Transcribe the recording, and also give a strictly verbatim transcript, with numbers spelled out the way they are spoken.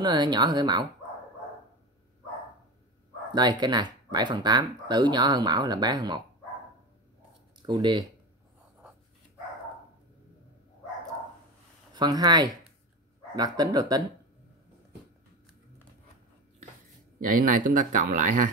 Nó nhỏ hơn cái mẫu. Đây cái này bảy phần tám, tử nhỏ hơn mẫu là bé hơn một. Câu D. Phần hai, đặt tính rồi tính. Vậy này chúng ta cộng lại ha.